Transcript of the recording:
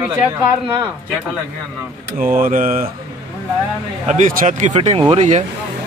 और अभी इस छत की फिटिंग हो रही है।